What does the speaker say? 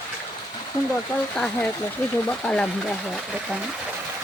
સુંદર તલકા હે એટલે સીધું બકાલામાં જાહે આપણે પાણી.